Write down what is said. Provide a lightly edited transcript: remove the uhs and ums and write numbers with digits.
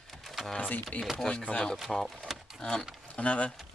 As he points It does come out. with a pop. Another.